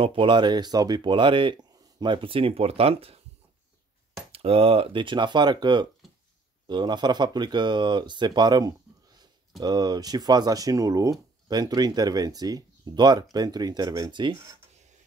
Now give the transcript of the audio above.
Monopolare sau bipolare, mai puțin important. Deci în afara faptului că separăm și faza și nulul pentru intervenții, doar pentru intervenții,